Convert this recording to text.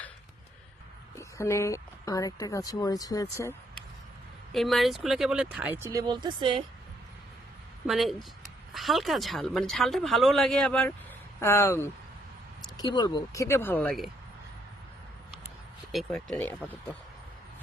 এখানে আর একটা গাছে মরিচ হয়েছে। এই মরিচগুলোকে বলে থাই চিলি বলতেছে, মানে হালকা ঝাল, মানে ঝালটা ভালো লাগে, আবার কি বলবো, খেতে ভালো লাগে। এই কয়েকটা নেই আপাতত।